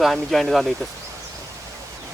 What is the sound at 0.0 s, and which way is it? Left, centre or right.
Speech, centre.